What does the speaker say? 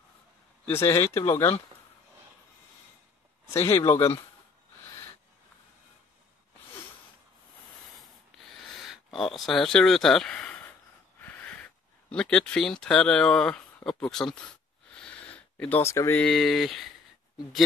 Du säger hej till vloggen. Säg hej vloggen. Ja, så här ser det ut här. Mycket fint, här är jag uppvuxen. Idag ska vi